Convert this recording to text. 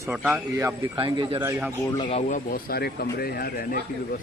सोटा, ये आप दिखाएंगे जरा, यहाँ बोर्ड लगा हुआ, बहुत सारे कमरे यहाँ रहने की व्यवस्था।